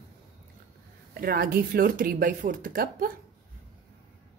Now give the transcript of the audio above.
Ragi flour 3/4 cup.